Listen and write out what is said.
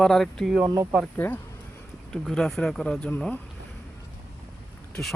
আর আরেকটি অন্য পার্কে একটু ঘোরাফেরা করার জন্য একটু।